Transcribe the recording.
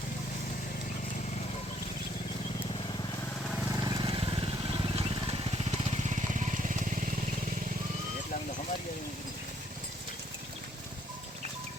એટલામાં તો હમારી.